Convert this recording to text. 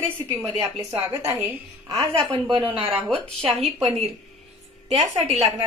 रेसिपीमध्ये आपले स्वागत आहे. आज आपण बनवणार आहोत शाही पनीर. त्यासाठी लागणार.